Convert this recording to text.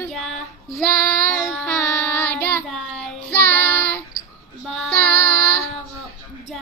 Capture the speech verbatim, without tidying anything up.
Zal, ha, da, sa, ta.